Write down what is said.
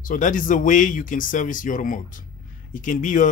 So that is the way you can service your remote. It can be